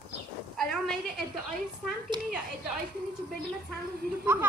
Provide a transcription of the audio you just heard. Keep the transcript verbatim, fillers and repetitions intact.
الان میره ادعای سم کنی یا ادعای کنی که بلیم چند روز زیر.